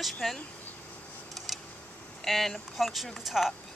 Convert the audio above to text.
Push pin and puncture the top.